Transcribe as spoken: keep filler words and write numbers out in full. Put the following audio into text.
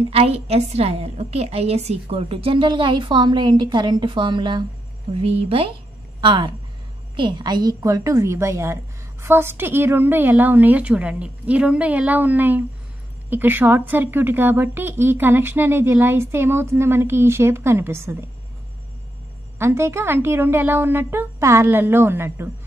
Is రాయాలి. Okay, is equal to జనరల్గా I formula ఏంటి? Current formula V by R. Okay, I equal to V by R. First ఈ రెండు ఎలా ఉన్నాయో చూడండి. ఈ రెండు ఎలా ఉన్నాయి? ఇక్కడ షార్ట్ సర్క్యూట్ కాబట్టి ఈ కనెక్షన్ అనేది ఇలా ఇస్తే ఏమవుతుంది? మనకి ఈ షేప్ కనిపిస్తుంది, అంతేగా. అంటే ఈ రెండు ఎలా ఉన్నట్టు? ప్యారలల్లో ఉన్నట్టు.